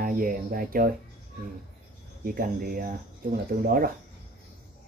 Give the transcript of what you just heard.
Về chúng ta chơi thì chỉ cần thì chung là tương đối rồi.